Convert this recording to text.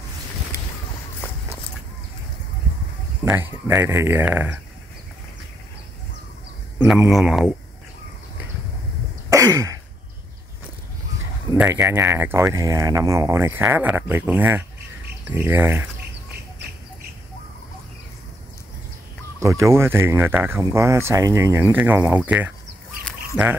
Đây thì năm ngôi mộ. Đây cả nhà coi thì năm ngôi mộ này khá là đặc biệt luôn ha. Thì cô chú thì người ta không có xây như những cái ngôi mộ kia. Đó.